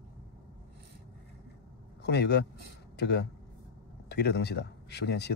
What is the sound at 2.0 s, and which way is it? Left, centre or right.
Speech, left.